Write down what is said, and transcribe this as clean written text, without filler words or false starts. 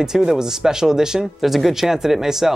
That was a special edition, there's a good chance that it may sell.